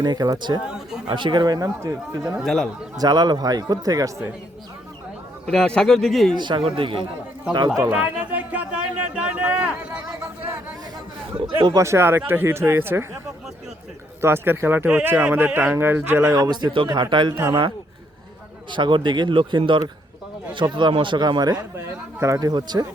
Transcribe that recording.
নিয়ে খেলাচ্ছে। আর শিকার ভাইয়ের নাম কি জানো? জালাল। জালাল ভাই কোথা থেকে আসছে? এটা সাগর দিঘি। সাগর দিঘি, তালতলা। ও পাশে আরেকটা হিট হয়ে গেছে। তো আজকের খেলাটি হচ্ছে আমাদের টাঙ্গাইল জেলায় অবস্থিত ঘাটাইল থানা সাগর দিঘি লক্ষিন্দর সততা মৎস্য খামারে খেলাটি হচ্ছে।